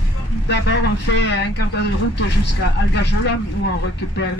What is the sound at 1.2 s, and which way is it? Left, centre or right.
Speech, left.